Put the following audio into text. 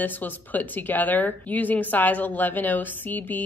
This was put together using size 11-0 seed beads.